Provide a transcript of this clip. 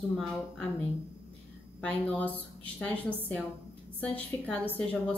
Do mal. Amém. Pai nosso, que estais no céu, santificado seja o vosso